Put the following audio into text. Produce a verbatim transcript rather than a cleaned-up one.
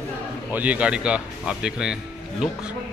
और ये गाड़ी का आप देख रहे हैं लुक।